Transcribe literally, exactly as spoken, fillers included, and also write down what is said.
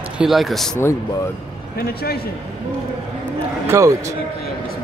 He like a slink bug. Penetration. Coach.